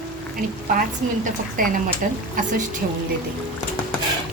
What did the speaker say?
आणि 5 मिनटं फक्त यांना मटण असंच ठेवून देते.